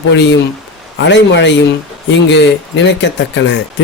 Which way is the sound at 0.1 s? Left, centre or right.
Left.